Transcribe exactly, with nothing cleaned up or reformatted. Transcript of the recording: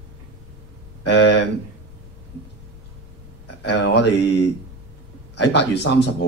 誒、誒、我哋喺八月三十號。